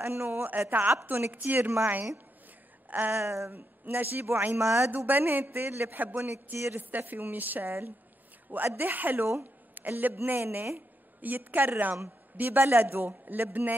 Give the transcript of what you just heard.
انه تعبتهم كثير معي، نجيب وعماد وبناتي اللي بحبهم كثير ستيفي وميشيل. وقد حلو اللبناني يتكرم ببلده لبنان.